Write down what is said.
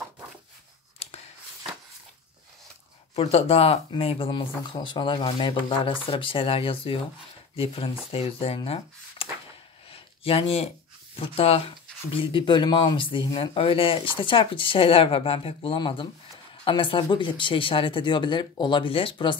Burada da Mabel'ımızın konuşmaları var. Mabel da ara sıra bir şeyler yazıyor Dipper'ın isteği üzerine. Yani burada bir bölümü almış zihnin. Öyle işte çarpıcı şeyler var. Ben pek bulamadım. Ama mesela bu bile bir şey işaret ediyor olabilir. Burası.